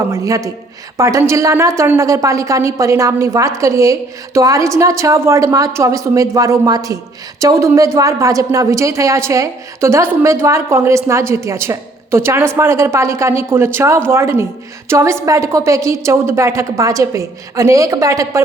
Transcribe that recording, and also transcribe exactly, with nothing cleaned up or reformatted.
મળી હતી. પાટણ જિલ્લાના ત્રણ નગરપાલિકાની પરિણામની વાત કરીએ તો હારીજના છ વોર્ડમાં ચોવીસ ઉમેદવારોમાંથી ચૌદ ઉમેદવાર ભાજપના વિજય થયા છે, તો દસ ઉમેદવાર કોંગ્રેસના જીત્યા છે. તો ચાણસ્મા નગરપાલિકાની કુલ છ વોર્ડની ચોવીસ બેઠકો પૈકી ચૌદ બેઠક ભાજપે અને એક બેઠક પર.